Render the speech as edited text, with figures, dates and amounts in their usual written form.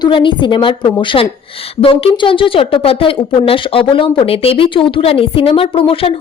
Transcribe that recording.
চৌধুরানী সিনেমার প্রমোশন। বঙ্কিমচন্দ্র চট্টোপাধ্যায় উপন্যাস অবলম্বনে দেবী চৌধুরানী সিনেমার প্রমোশন।